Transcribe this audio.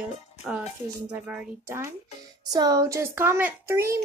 Fusions I've already done. So just comment 3.